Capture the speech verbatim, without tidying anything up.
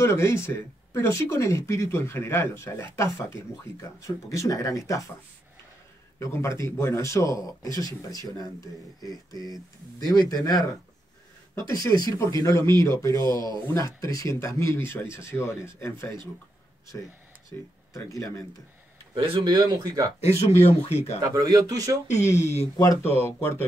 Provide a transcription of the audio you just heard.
Lo que dice, pero sí con el espíritu en general, o sea, la estafa que es Mujica, porque es una gran estafa. Lo compartí. Bueno, eso, eso es impresionante. Este, debe tener, no te sé decir porque no lo miro, pero unas trescientas mil visualizaciones en Facebook. Sí, sí, tranquilamente. Pero es un video de Mujica. Es un video de Mujica. ¿Está, pero video tuyo? Y cuarto, cuarto.